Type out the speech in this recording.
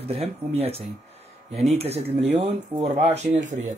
درهم و200، يعني 3 المليون و24 الف ريال.